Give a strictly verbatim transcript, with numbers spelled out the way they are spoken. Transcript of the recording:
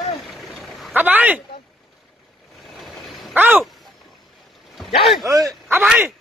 เข้าไป เอา เข้าไป